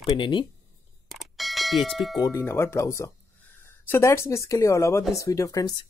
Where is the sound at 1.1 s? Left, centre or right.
Centre.